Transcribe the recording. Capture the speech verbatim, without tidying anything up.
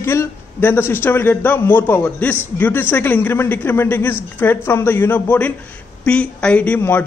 Then the system will get the more power. This duty cycle increment decrementing is fed from the U N O board in P I D module.